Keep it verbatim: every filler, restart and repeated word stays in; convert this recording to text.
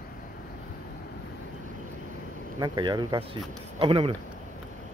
なんかやるらしいです。危ない危ない。